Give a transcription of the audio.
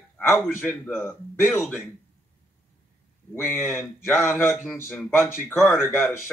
I was in the building when John Huggins and Bunchy Carter got a